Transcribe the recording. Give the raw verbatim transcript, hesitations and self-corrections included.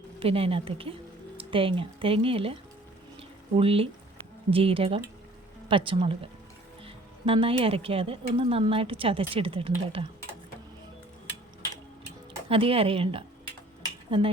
പിന്നെ അതിനകത്തേക്ക് തേങ്ങ, തേങ്ങയിൽ ഉള്ളി, ജീരകം, പച്ചമുളക് നന്നായി അരയ്ക്കാതെ ഒന്ന് നന്നായിട്ട് ചതച്ചെടുത്തിട്ടുണ്ട് കേട്ടോ. അധികം അരയണ്ട, നന്നായി.